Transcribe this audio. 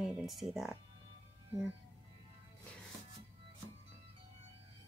Even see that. Yeah.